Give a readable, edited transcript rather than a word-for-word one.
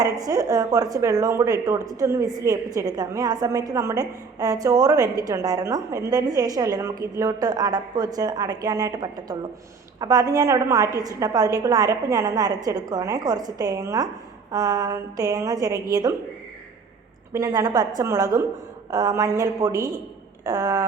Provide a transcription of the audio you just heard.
അരച്ച് കുറച്ച് വെള്ളവും കൂടെ ഇട്ട് കൊടുത്തിട്ട് ഒന്ന് വിസിൽ ഏൽപ്പിച്ചെടുക്കാമേ. ആ സമയത്ത് നമ്മുടെ ചോറ് വെന്തിട്ടുണ്ടായിരുന്നു. വെന്തതിന് ശേഷമല്ലേ നമുക്ക് ഇതിലോട്ട് അടപ്പ് വെച്ച് അടയ്ക്കാനായിട്ട് പറ്റത്തുള്ളൂ. അപ്പോൾ അത് ഞാൻ അവിടെ മാറ്റി വെച്ചിട്ടുണ്ട്. അപ്പോൾ അതിലേക്കുള്ള അരപ്പ് ഞാനൊന്ന് അരച്ചെടുക്കുകയാണേ. കുറച്ച് തേങ്ങ ചിരകിയതും പിന്നെന്താണ് പച്ചമുളകും മഞ്ഞൾപ്പൊടി.